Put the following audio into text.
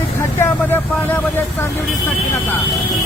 खड्ड्यामध्ये, पाण्यामध्ये चांदिवली साकी नाका.